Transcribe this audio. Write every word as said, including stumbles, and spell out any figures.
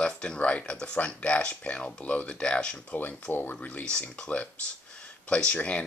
Left and right of the front dash panel below the dash and pulling forward, releasing clips. Place your hand